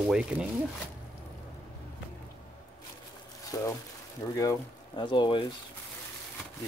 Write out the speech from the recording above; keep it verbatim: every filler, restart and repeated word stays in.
Awakening. So here we go. As always, the